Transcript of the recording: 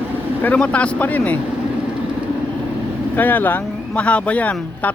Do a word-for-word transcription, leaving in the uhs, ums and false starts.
Pero mataas pa rin eh. Kaya lang, mahaba yan.